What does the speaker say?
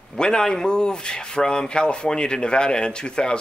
When I moved from California to Nevada in